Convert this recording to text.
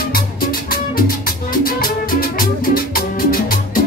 (no speech)